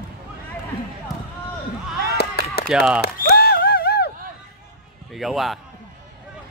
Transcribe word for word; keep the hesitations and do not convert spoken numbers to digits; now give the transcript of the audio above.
Chờ. Bị gỡ qua.